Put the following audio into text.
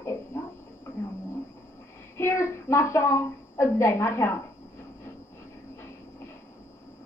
It's not what I want. Here's my song of the day, my talent.